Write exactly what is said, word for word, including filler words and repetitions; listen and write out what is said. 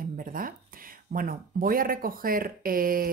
¿Verdad? Bueno, voy a recoger... Eh,